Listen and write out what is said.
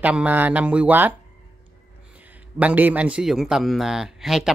150W. Ban đêm anh sử dụng tầm 200.